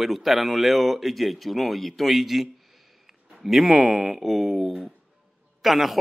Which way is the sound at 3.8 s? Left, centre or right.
Right.